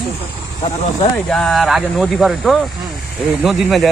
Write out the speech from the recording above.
ছাত্র আছে, এটা আগে নদী পার হইতো, এই নদীর মধ্যে।